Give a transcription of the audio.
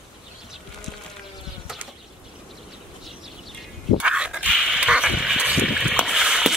(no speech)